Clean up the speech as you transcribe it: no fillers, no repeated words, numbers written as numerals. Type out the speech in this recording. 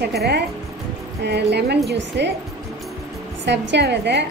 சர்க்கரை, lemon juice, sabja விதை.